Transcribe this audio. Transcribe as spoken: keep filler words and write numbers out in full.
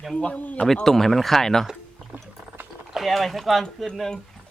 ยังวะ เอาไปต้มให้มันคายเนาะ แช่ไว้สักก่อนคืนหนึง